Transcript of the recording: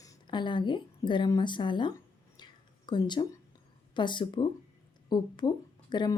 అలాగే గరం మసాలా, కొంచెం పసుపు, ఉప్పు, గరం.